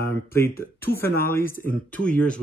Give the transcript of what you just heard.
Played 2 finales in 2 years.